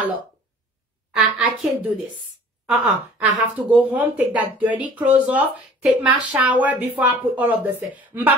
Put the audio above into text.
Up. I can't do this. Uh-uh. I have to go home, take that dirty clothes off, take my shower before I put all of this thing. M pa.